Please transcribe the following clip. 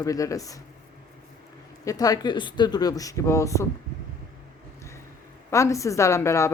Yapabiliriz. Yeter ki üstte duruyormuş gibi olsun. Ben de sizlerle beraber.